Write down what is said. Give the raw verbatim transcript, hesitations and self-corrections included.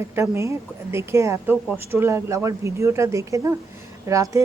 একটা মেয়ে, দেখে এত কষ্ট লাগলো আমার ভিডিওটা দেখে না রাতে।